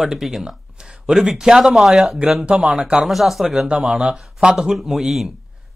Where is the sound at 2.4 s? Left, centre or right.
Right.